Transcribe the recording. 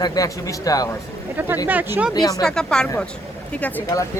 থাকবে 120 টাকা গজ। এটা থাকবে 120 টাকা পার গজ, ঠিক আছে।